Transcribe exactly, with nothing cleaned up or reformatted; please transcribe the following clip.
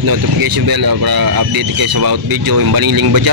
Notification bell uh, para update kayo sa bawat video. Yung Balingling Bajaj.